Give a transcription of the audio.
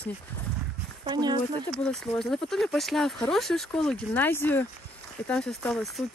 Понятно. Вот, это было сложно. Но потом я пошла в хорошую школу, гимназию, и там все стало супер.